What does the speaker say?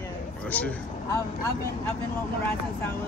I've been wanting to ride since I was.